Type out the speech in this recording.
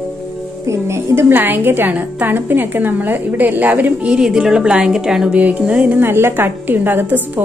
പിന്നെ ഇത് ബ്ലാങ്കറ്റ് ആണ്. തണുപ്പിനൊക്കെ നമ്മൾ ഇവിടെ എല്ലാവരും ഈ രീതിയിലുള്ള ബ്ലാങ്കറ്റ് ആണ് ഉപയോഗിക്കുന്നത്. ഇതിന് നല്ല കട്ടിയുണ്ട്, അകത്ത്.